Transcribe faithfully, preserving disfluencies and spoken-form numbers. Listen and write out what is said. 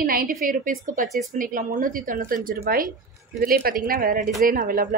Ninety five ருபீஸ்க்கு purchase பண்ணிக்கலாம், முந்நூற்றி தொண்ணூத்தஞ்சு ரூபாய். இதுலேயே பார்த்தீங்கன்னா வேறு டிசைன் அவைலபிளாக.